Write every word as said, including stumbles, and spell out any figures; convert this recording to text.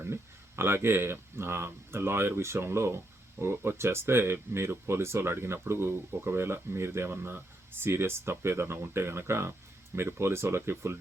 అలాగే లాయర్ విషయంలో వ- వచ్చేస్తే, మీరు పోలీసు వాళ్ళు అడిగినప్పుడు ఒకవేళ మీరేమన్నా సీరియస్ తప్పు ఏదన్నా ఉంటే కనుక మీరు పోలీసు వాళ్ళకి ఫుల్.